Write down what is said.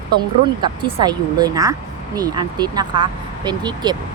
ตรงรุ่นกับที่ใส่อยู่เลยนะ นี่อันติดนะคะ เป็นที่เก็บ